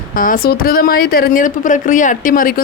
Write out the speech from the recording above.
ആസൂത്രിതമായി തെരഞ്ഞെടുപ്പ് പ്രക്രിയ അട്ടിമറിക്കുന്ന.